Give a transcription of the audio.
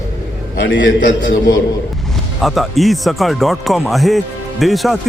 आणि येतात समोर. आता isakal.com आहे देशातील.